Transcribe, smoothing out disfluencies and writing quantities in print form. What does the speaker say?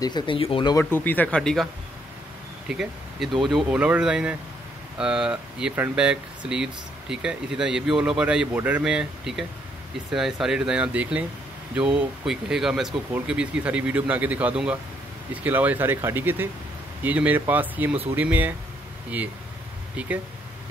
देख सकते हैं ये all over 2 piece है खाड़ी का, ठीक है। ये दो जो all over design है, ये front back sleeves, ठीक है। इसी तरह ये भी ऑल ओवर है, ये बॉर्डर में है, ठीक है। इस तरह ये सारे डिज़ाइन आप देख लें। जो कोई कहेगा मैं इसको खोल के भी इसकी सारी वीडियो बना के दिखा दूंगा। इसके अलावा ये सारे खाड़ी के थे। ये जो मेरे पास ये मसूरी में है ये, ठीक है।